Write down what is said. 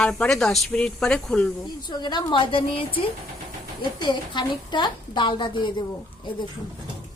তারপরে 10 মিনিট পরে খুলবো। 300 গ্রাম ময়দা নিয়েছি, এতে খানিকটা ডালডা দিয়ে দেবো। এই দেখুন।